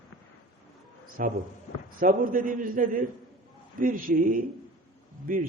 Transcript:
Sabur. Sabur dediğimiz nedir? Bir şeyi bir